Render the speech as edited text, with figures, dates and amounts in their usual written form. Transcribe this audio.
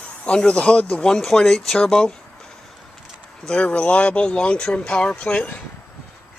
Under the hood, the 1.8 turbo. Very reliable long-term power plant.